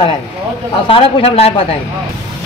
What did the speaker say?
और सारा कुछ हम लाइव बताएंगे।